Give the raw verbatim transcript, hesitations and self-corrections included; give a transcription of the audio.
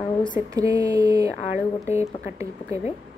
ଆଉ ସେଥିରେ ଆଳୁ ଗୋଟେ କାଟିକି ପକାଇବେ।